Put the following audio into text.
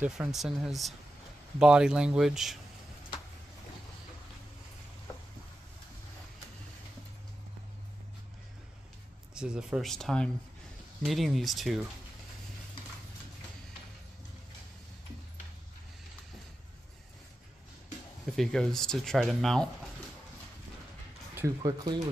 Difference in his body language. This is the first time meeting these two. If he goes to try to mount too quickly,